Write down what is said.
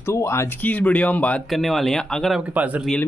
तो आज की इस वीडियो हम बात करने वाले हैं, अगर आपके पास Realme